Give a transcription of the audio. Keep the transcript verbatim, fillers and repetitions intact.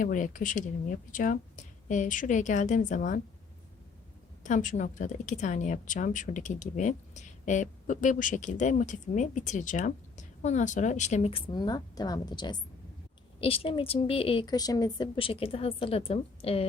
Buraya köşelerimi yapacağım. E, şuraya geldiğim zaman tam şu noktada iki tane yapacağım. Şuradaki gibi. Ve bu, ve bu şekilde motifimi bitireceğim. Ondan sonra işleme kısmına devam edeceğiz. İşlem için bir köşemizi bu şekilde hazırladım.